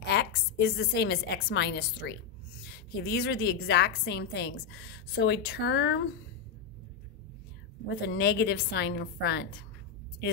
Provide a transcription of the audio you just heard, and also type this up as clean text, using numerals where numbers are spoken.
X is the same as x minus 3. Okay, these are the exact same things. So a term with a negative sign in front is